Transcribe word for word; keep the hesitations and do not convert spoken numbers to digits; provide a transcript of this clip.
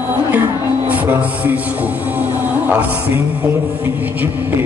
Francisco, assim como fiz de Pedro.